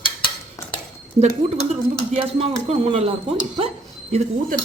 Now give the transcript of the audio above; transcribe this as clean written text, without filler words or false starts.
இந்த கூட்டு வந்து ரொம்ப வித்தியாசமாகவும் இருக்கும், ரொம்ப நல்லாயிருக்கும். இப்போ இதுக்கு ஊற்றுறதுக்கு.